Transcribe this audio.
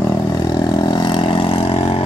(no speech)